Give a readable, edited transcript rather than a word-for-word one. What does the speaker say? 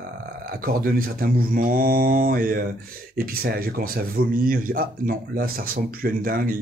coordonner certains mouvements et puis ça, j'ai commencé à vomir. J'ai dit, ah non, là, ça ressemble plus à une dengue.